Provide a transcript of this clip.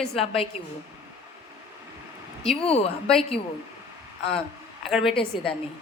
Pencil అబ్బాయికి ఇవ్వు, ఇవ్వు అబ్బాయికి ఇవ్వు. అక్కడ పెట్టేసి దాన్ని.